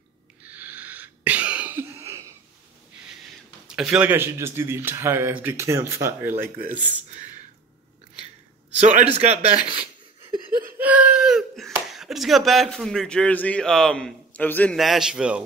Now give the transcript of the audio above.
I feel like I should just do the entire After Campfire like this. So I just got back. I just got back from New Jersey. I was in Nashville.